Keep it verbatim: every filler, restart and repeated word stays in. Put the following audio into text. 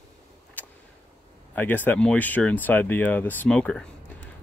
I guess that moisture inside the, uh, the smoker.